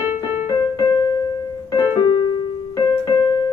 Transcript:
(no speech)